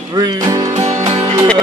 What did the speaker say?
Three.